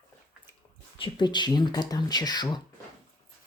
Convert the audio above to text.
Чи печінка там, чи що.